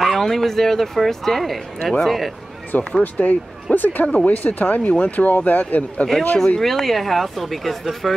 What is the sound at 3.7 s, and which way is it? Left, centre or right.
Speech, left.